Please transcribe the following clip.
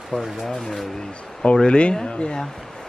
Far down there, these. Oh, really? Yeah.